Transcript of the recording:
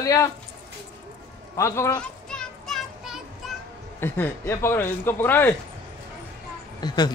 लिया, पाँच पकड़ो, ये पकड़ो, इनको पकड़ो।